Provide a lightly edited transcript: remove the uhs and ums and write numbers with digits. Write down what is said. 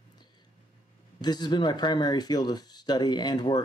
This has been my primary field of study and work.